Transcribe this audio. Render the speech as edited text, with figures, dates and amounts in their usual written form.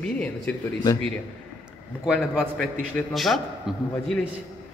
На территории Сибири, буквально 25 тысяч лет назад водились.